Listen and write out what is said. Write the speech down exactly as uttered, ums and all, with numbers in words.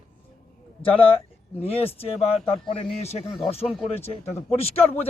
যারা নিয়ে এসছে বা তারপরে নিয়ে এসে এখানে ধর্ষণ করেছে, এটা তো পরিষ্কার বোঝা।